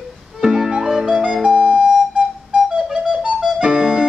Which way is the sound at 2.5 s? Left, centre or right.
Right.